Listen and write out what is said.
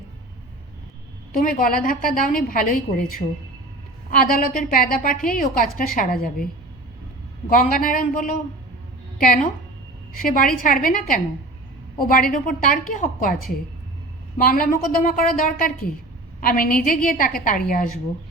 তুমি গলা ধাক্কা দাওনি, ভালোই করেছ। আদালতের প্যাদা পাঠিয়েই ও কাজটা সারা যাবে। গঙ্গানারায়ণ বলল, কেন সে বাড়ি ছাড়বে না কেন? ও বাড়ির ওপর তার কি হক্ক আছে? মামলা মোকদ্দমা করা দরকার কি? আমি নিজে গিয়ে তাকে তাড়িয়ে আসব।